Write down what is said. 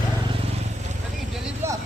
এটা কি daily blog?